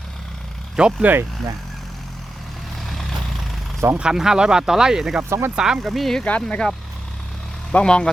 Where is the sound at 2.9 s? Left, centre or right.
Centre.